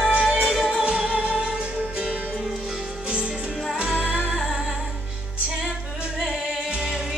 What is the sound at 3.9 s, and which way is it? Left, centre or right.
Music, right.